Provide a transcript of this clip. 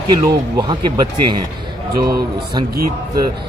के लोग, वहाँ के बच्चे हैं जो संगीत।